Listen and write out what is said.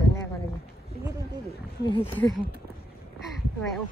ね、これ。ギリギリ。ギリギリ。ごめん。